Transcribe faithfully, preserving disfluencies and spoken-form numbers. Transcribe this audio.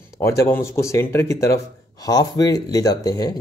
और जब हम उसको सेंटर की तरफ हाफ वे ले जाते हैं।